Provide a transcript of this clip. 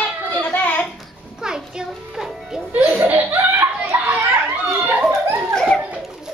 Put in a bag. 快丢，快丢！